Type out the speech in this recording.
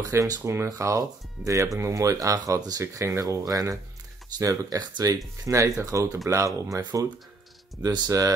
Gymschoenen gehaald. Die heb ik nog nooit aangehad, dus ik ging erop rennen. Dus nu heb ik echt twee knijtergrote blaren op mijn voet. Dus.